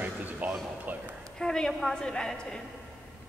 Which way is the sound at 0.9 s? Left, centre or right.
Right.